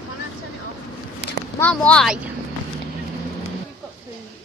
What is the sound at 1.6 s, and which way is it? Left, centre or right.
Speech, centre.